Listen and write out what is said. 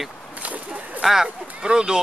Ha prodotto.